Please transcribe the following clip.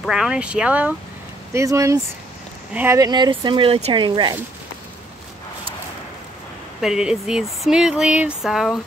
Brownish yellow. These ones, I haven't noticed them really turning red. But it is these smooth leaves, so.